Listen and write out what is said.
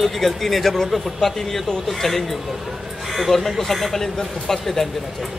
की गलती नहीं है, जब रोड पे फुटपाथ ही नहीं है तो वो तो चलेंगे उधर पे। तो गवर्नमेंट को सबसे पहले उधर फुटपाथ पे ध्यान देना चाहिए।